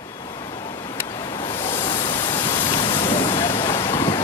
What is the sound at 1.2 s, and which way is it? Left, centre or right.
Pink noise, centre.